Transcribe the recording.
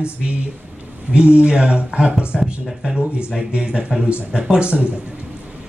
We have perception that fellow is like this, that fellow is like that, person is like that.